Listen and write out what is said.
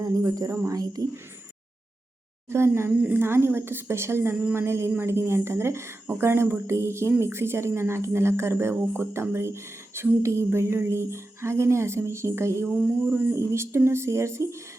ನನಗೆ ಗೊತ್ತಿರೋ ಮಾಹಿತಿ. ಈಗ ನಾನಿವತ್ತು ಸ್ಪೆಷಲ್ ನನ್ನ ಮನೇಲಿ ಏನು ಮಾಡಿದ್ದೀನಿ ಅಂತಂದರೆ ಒಗ್ಗರಣೆ ಬುಟ್ಟಿ. ಈಗೇನು ಮಿಕ್ಸಿ ಜಾರಿಗೆ ನಾನು ಹಾಕಿದ್ನಲ್ಲ ಕರಿಬೇವು, ಕೊತ್ತಂಬರಿ, ಶುಂಠಿ, ಬೆಳ್ಳುಳ್ಳಿ, ಹಾಗೆಯೇ ಹಸಿಮೆಣ್ಸಿನ್ಕಾಯಿ, ಇವು ಮೂರು ಇವಿಷ್ಟನ್ನು ಸೇರಿಸಿ.